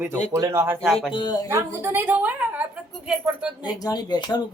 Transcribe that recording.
ધોકો લઈને બહાર થયા પછી. ના, હું તો નહીં થવું હે. આપણે કોઈ ફેર પડતો જ નહીં. એક જાણી ભેંસોનું.